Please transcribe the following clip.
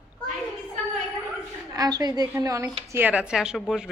আসো, এই যে এখানে অনেক চেয়ার আছে, আসো বসবে।